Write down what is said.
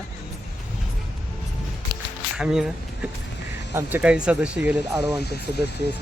आम्ही ना, आमचे काही सदस्य गेलेत, आडवांचे सदस्य.